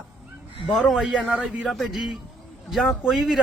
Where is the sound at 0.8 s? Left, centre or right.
Centre.